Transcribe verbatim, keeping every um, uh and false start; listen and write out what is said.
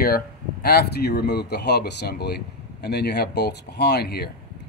Here, after you remove the hub assembly, and then you have bolts behind here.